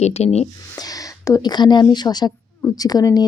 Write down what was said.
কেটে নিই। তো এখানে আমি শসা কুচি করে নিয়ে।